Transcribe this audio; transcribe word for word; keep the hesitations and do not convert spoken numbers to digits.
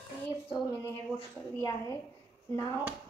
ये सो मैंने hair wash कर दिया है। नाउ.